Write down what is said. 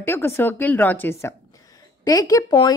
ఒక circle draw చేసాం. Take a point.